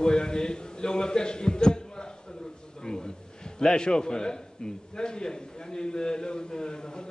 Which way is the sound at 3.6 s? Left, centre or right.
Left.